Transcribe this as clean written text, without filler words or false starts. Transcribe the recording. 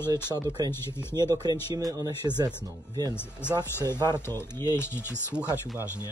Że trzeba dokręcić. Jak ich nie dokręcimy, one się zetną. Więc zawsze warto jeździć i słuchać uważnie.